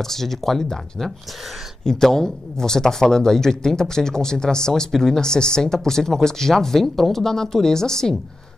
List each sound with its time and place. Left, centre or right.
0.0 s speech: centre